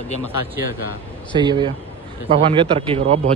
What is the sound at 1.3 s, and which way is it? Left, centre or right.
A man's voice, centre.